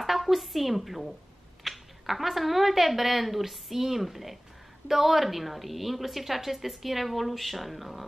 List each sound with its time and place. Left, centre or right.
0.0 s a woman's voice: centre